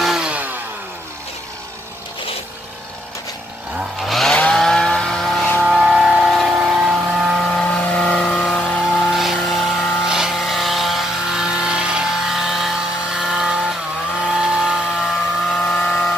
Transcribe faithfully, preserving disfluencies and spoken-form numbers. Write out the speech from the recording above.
(no speech)